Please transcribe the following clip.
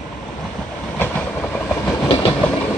(no speech)